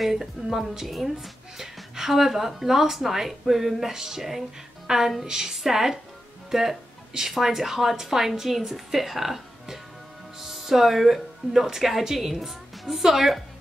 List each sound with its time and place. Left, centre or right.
0.1 s speech: centre
0.8 s a woman's voice: centre